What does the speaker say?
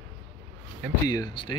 Empty station.